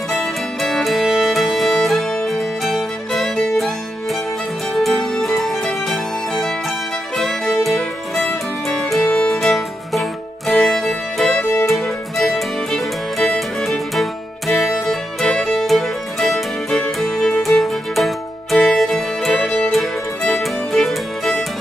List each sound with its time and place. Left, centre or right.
0.1 s music: centre
4.7 s music: centre
7.5 s music: centre
11.3 s music: left
11.6 s music: centre